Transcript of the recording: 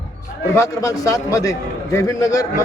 प्रभाग क्रमांक 7मध्ये जयभीमनगर.